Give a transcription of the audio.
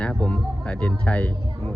นะครับผมเด่นชัยหมู่